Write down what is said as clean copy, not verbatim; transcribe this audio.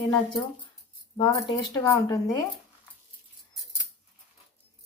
తినచ్చు. బాగా టేస్ట్గా ఉంటుంది.